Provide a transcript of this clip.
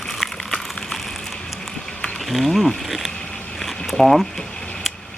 หอม